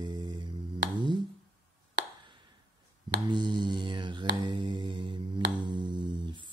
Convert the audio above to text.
Mi, Mi, Ré, Mi,